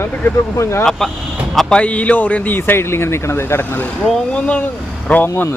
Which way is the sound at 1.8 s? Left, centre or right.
Centre.